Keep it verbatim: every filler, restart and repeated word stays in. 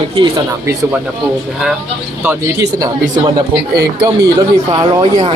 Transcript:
ที่สนามบินสุวรรณภูมินะฮะ ตอนนี้ที่สนามบินสุวรรณภูมิเองก็มีรถไฟฟ้าล้อยาง